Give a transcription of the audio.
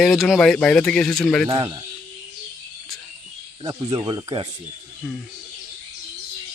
এর জন্য বাইরে থেকে এসেছেন বাড়িতে? না না, এটা পুজো উপলক্ষে আসছি আর কি। হুম।